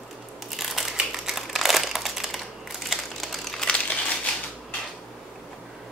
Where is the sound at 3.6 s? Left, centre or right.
Centre.